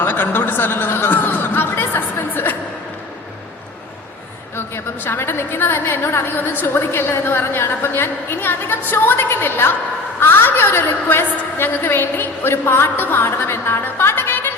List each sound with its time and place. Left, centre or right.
0.0 s speech: left
4.5 s a woman's voice: left